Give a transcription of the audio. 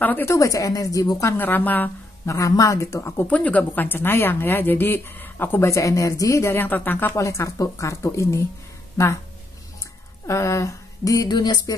Tarot itu baca energi, bukan ngeramal ngeramal gitu. Aku pun juga bukan cenayang ya. Jadi aku baca energi dari yang tertangkap oleh kartu-kartu ini. Nah, di dunia